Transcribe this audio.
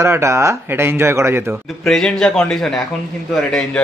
এটা এনজয় করা যেত, কিন্তু প্রেজেন্ট যা কন্ডিশন এখন কিন্তু আর এটা এনজয়।